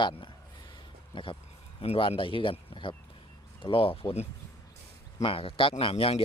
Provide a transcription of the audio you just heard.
านนะครับ มันหว่านได้คือกันนะครับ ก็รอฝนมาก็กักน้ำอย่างเดียว